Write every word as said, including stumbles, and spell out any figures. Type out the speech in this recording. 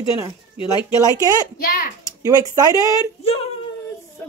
Dinner. You like you like it? Yeah. You excited? Yes.